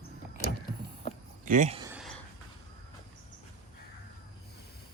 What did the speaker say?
Okey.